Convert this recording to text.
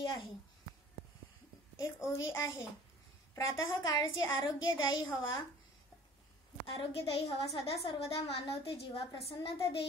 आहे. एक ओवी आहे. प्रातःकाळची आरोग्यदायी हवा, आरोग्यदायी हवा सदा सर्वदा मानवते जीवा, प्रसन्नता देई.